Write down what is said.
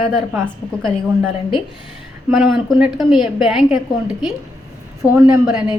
Aadhaar passbook కలిగి ఉండాలండి. మనం అనుకున్నట్టుగా మీ బ్యాంక్ అకౌంట్కి ఫోన్ నెంబర్ అనేది.